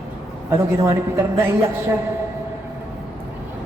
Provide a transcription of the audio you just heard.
Anong ginawa ni Peter? Naiyak siya.